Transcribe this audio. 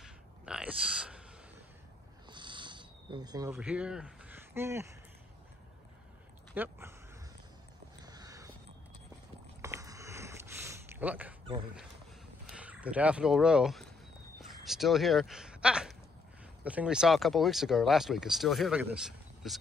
Nice. Anything over here? Yeah. Yep. Look, the daffodil row still here. Ah, the thing we saw a couple weeks ago or last week is still here. Look at this. This.